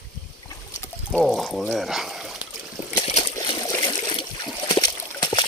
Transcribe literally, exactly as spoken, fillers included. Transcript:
O cholera.